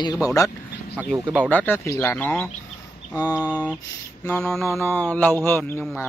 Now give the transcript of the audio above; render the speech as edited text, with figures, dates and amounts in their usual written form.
Như cái bầu đất, mặc dù cái bầu đất á thì là nó lâu hơn, nhưng mà.